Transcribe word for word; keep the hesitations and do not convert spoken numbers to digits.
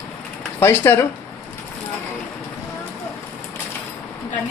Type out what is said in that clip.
Five star. ఇంకా.